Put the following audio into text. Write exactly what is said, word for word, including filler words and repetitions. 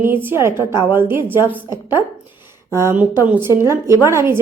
নিয়েছি আর একটা টাওয়াল দিয়ে জাস্ট একটা মুখটা মুছে নিলাম। এবার আমি।